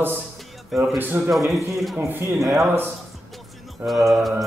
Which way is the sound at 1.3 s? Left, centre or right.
Centre.